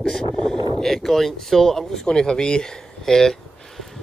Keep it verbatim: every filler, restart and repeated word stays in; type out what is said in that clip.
Uh, coin. So I'm just going to have a wee uh,